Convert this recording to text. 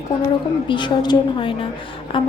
কোনো রকম বিসর্জন হয় না।